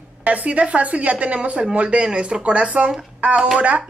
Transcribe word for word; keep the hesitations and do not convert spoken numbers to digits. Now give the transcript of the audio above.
Así de fácil ya tenemos el molde de nuestro corazón. Ahora